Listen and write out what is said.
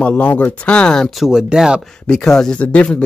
A longer time to adapt, because it's a difference.